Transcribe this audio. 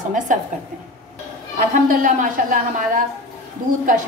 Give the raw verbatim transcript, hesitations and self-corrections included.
में सर्व करते हैं। अल्हम्दुलिल्लाह माशाअल्लाह हमारा दूध का।